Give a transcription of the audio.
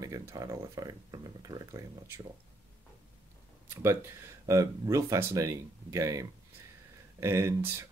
Title, if I remember correctly, I'm not sure. But a real fascinating game. And